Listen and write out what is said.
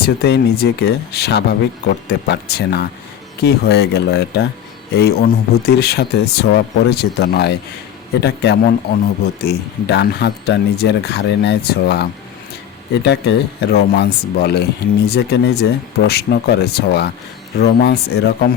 কিছুতেই নিজেকে স্বাভাবিক করতে পারছে না। কি হয়ে গেল এটা? এই অনুভূতির সাথে ছোঁয়া পরিচিত নয়। এটা কেমন অনুভূতি? ডান হাতটা নিজের ঘাড়ে নেয় ছোঁয়া। এটাকে রোমান্স বলে? নিজেকে নিজে প্রশ্ন করে ছোঁয়া। রোমান্স এরকম।